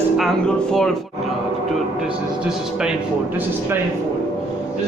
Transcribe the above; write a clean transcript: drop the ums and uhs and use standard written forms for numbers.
Angle for God, dude, this is painful. This is painful. This